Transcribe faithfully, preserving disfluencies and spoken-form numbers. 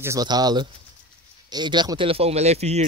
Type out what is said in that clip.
Eens wat halen. Ik leg mijn telefoon wel even hier.